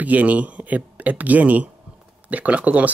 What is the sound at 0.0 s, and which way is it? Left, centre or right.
Speech, right.